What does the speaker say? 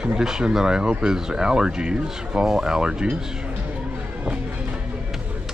Condition that I hope is allergies, fall allergies.